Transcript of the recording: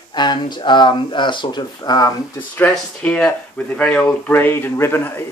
And sort of distressed here with the very old braid and ribbon.